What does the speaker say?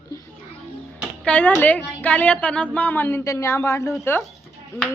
काय झाले, काल येतानाच मामांनी त्यांनी आंबा आणलं होतं. मग.